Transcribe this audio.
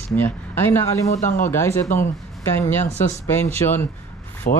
Niya. Ay, nakalimutan ko guys, itong kanyang suspension fork.